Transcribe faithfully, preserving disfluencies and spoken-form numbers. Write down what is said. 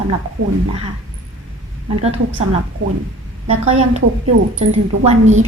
ำหรับคุณนะคะ มันก็ทุกข์สำหรับคุณ แล้วก็ยังทุกข์อยู่จนถึงทุกวันนี้